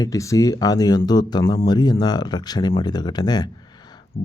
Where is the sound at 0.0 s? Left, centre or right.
Centre.